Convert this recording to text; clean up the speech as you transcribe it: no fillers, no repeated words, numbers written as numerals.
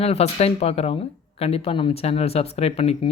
Channel first time பார்க்குறவங்க கண்டிப்பாக நம்ம சேனல் சப்ஸ்கிரைப் பண்ணிக்கோங்க.